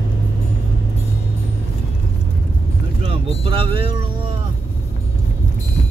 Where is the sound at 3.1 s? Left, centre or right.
Right.